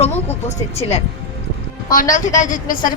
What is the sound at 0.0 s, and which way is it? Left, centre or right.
A woman's voice, left.